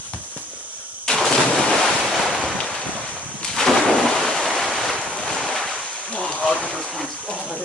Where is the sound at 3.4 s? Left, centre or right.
Centre.